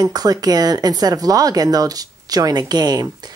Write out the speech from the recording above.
And click in, instead of login, they'll join a game.